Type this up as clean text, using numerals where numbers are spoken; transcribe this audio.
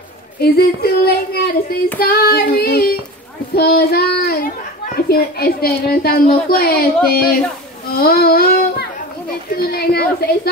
Is it too late now to say sorry? Because I'm reventando cohetes. Oh, is it too late now to say sorry?